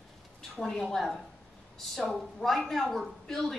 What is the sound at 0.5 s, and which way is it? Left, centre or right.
A woman's voice, centre.